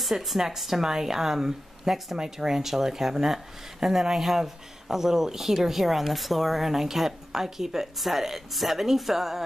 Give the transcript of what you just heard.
Sits next to my tarantula cabinet, and then I have a little heater here on the floor, and I keep it set at 75.